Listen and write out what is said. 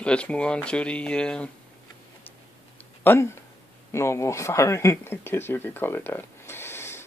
Let's move on to the unnormal firing, I guess you could call it that.